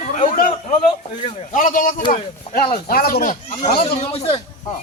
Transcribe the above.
আলা ধরো।